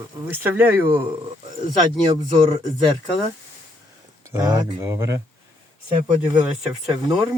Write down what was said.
Виставляю задній обзор дзеркала. Так, добре. Все подивилася, все в нормі.